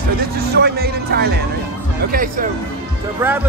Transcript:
So this is soy made in Thailand, right? Okay, so Bradley.